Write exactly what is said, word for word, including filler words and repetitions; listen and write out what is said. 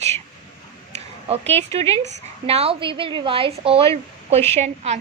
Okay students, now we will revise all question answers.